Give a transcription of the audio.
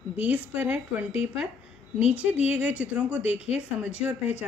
20 पर है, 20 पर। नीचे दिए गए चित्रों को देखिए, समझिए और पहचानिए।